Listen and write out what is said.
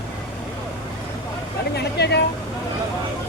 వెనకేగా.